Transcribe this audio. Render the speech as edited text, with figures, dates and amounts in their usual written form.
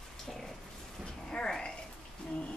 Carrot. Carrot. Okay.